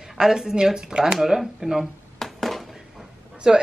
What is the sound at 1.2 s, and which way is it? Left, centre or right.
Speech, centre.